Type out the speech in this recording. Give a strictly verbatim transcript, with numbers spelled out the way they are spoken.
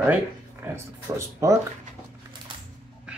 All right, that's the first book.